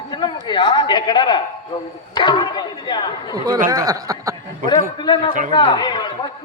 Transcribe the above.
చిన్న ముఖయ్యా. ఎక్కడరా? ఒరే, బుద్ధిలేని నా కొడుకా.